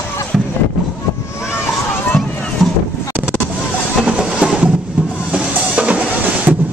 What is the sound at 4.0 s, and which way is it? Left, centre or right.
Music, centre.